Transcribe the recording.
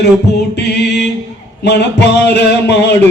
பூட்டி மணப்பாற மாடு.